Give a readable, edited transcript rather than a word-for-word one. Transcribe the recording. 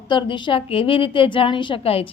ઉત્તર દિશા કેવી રીતે જાણી શકાય છે?